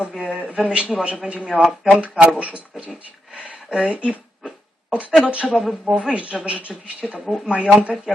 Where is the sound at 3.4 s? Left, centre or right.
Right.